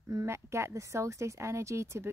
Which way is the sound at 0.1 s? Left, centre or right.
Right.